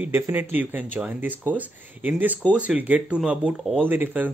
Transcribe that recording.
Definitely you can join this course. In this course, you'll get to know about all the different